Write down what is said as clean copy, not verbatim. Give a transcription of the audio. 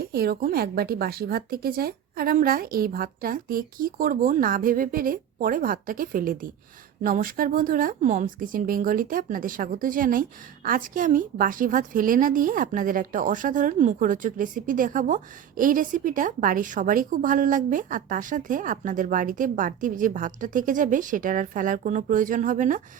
এরকম এক বাটি বাসি ভাত থেকে যায়, আর আমরা এই ভাতটা দিয়ে কি করব না ভেবে পেরে পরে ভাতটাকে ফেলে দিই। নমস্কার বন্ধুরা, মমস কিচেন বেঙ্গলিতে আপনাদের স্বাগত জানাই। আজকে আমি বাসি ভাত ফেলে না দিয়ে আপনাদের একটা অসাধারণ মুখরোচক রেসিপি দেখাবো। এই রেসিপিটা বাড়ির সবারই খুব ভালো লাগবে, আর তার সাথে আপনাদের বাড়িতে বাড়তি যে ভাতটা থেকে যাবে সেটার আর ফেলার কোনো প্রয়োজন হবে না।